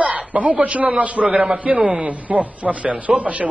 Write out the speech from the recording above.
Mas vamos continuar nosso programa aqui num... Uma pena. Opa, chegou.